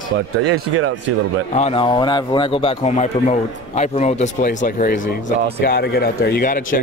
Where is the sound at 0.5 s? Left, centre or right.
Right.